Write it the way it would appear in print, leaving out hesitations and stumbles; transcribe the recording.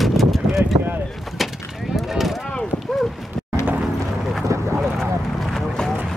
You're good, you got it.